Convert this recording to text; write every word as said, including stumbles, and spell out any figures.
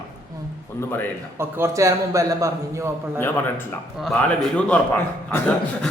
ഉം. ഒന്നും പറയില്ല. ഒക്കെ കുറച്ചു നേരം മുമ്പ് എല്ലാം പറഞ്ഞു, ഇനി കുഴപ്പമില്ല. ഞാൻ പറഞ്ഞിട്ടില്ല. ബാല വരുമെന്ന് ഉറപ്പാണ് അത്.